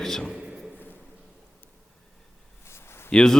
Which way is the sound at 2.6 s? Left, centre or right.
Left.